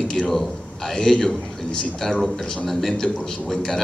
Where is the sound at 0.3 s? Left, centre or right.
Centre.